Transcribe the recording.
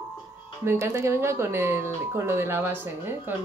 Me encanta que venga con lo de la base, ¿eh?